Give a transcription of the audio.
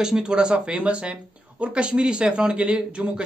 कश्मीर थोड़ा सा फेमस है और कश्मीरी सैफरॉन के लिए जम्मू।